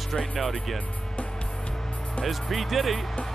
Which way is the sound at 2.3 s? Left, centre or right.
Centre.